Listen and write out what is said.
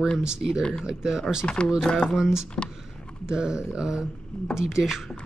Rims either, like the RC four-wheel drive ones, the deep dish.